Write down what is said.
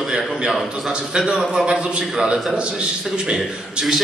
Jaką miałem. To znaczy wtedy ona była bardzo przykra, ale teraz się z tego śmieję. Oczywiście.